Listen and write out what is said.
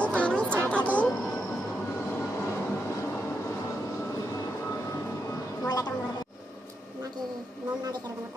Can we start again? Mobile লাইটটা বন্ধ করে নাকি মোম না দেখে এরকম।